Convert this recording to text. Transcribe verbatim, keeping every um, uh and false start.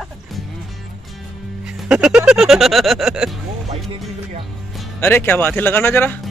वो भाई लेके निकल गया। अरे क्या बात है, लगाना जरा।